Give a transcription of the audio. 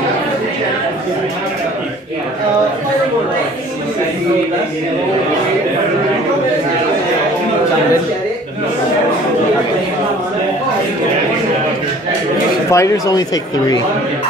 Fighters only take 3.